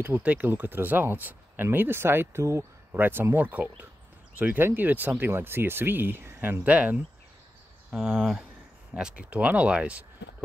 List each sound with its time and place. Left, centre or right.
0.0 s speech: centre
6.6 s speech: centre